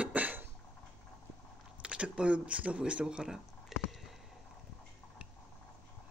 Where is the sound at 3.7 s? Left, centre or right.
Centre.